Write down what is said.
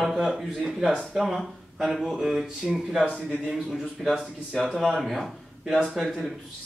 Arka yüzeyi plastik ama hani bu Çin plastiği dediğimiz ucuz plastik hissiyatı vermiyor. Biraz kaliteli bir tutuş.